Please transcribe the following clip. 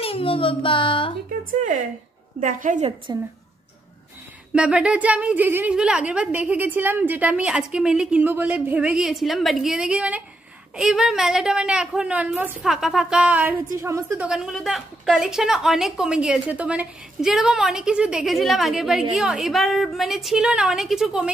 নিম্মো বাবা, ঠিক আছে, দেখাই যাচ্ছে না। ব্যাপারটা হচ্ছে আমি যে জিনিসগুলো আগেরবার দেখে গেছিলাম, যেটা আমি আজকে মেনলি কিনবো বলে ভেবে গিয়েছিলাম, বাট গিয়ে দেখি মানে এইবার মেলাটা মানে এখন অলমোস্ট ফাঁকা ফাঁকা, আর হচ্ছে সমস্ত দোকানগুলোতে কালেকশনও অনেক কমে গিয়েছে। তো মানে যেরকম অনেক কিছু দেখেছিলাম আগেরবার গিয়ে, এবার মানে ছিল না, অনেক কিছু কমে।